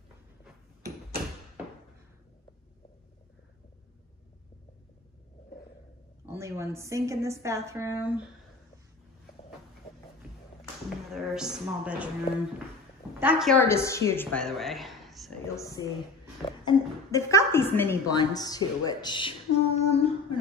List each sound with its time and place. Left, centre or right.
6.2 s a woman's voice: centre
11.1 s a woman's voice: centre
13.2 s a woman's voice: centre
15.4 s a woman's voice: centre